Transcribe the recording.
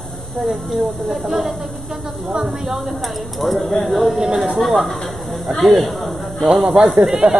Yo le estoy diciendo, súbanme. ¿Dónde está eso? Que me le suba. Aquí, mejor más fácil.